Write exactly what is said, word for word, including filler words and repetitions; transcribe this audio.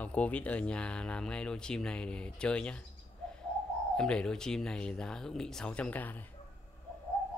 Covid ở nhà làm ngay đôi chim này để chơi nhá. Em để đôi chim này giá hữu nghị sáu trăm k này.